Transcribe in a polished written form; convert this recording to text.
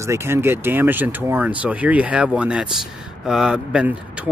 They can get damaged and torn. So here you have one that's been torn.